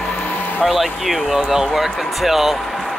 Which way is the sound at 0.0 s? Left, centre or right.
Left.